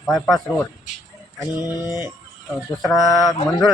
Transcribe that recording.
Bypass road आणि दुसरा मंजूर.